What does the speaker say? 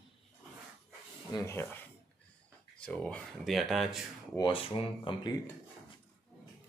In here. So the attached washroom complete.